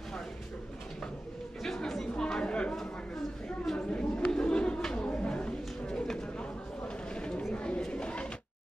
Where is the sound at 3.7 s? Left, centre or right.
Left.